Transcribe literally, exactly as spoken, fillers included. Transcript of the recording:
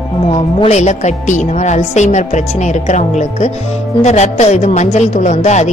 மூளையில் கட்டி இந்த மாதிரி அல்சைமர் பிரச்சனை இருக்கிறவங்களுக்கு இந்த ரத்த இது மஞ்சள் தூளை வந்து அதிக.